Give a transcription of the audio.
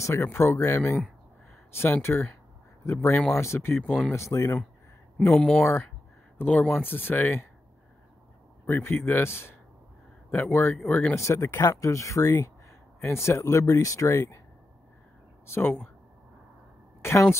It's like a programming center to brainwash the people and mislead them. No more. The Lord wants to say, repeat this, that we're going to set the captives free and set liberty straight. So counsel.